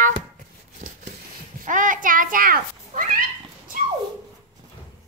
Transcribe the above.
Chào, chào.